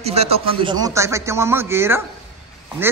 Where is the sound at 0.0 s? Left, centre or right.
Centre.